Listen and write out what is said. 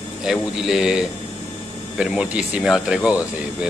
È utile per moltissime altre cose, per